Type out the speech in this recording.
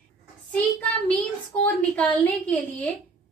सी का mean score निकालने के लिए।